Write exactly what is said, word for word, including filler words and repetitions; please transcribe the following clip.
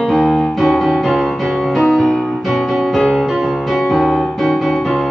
(no speech)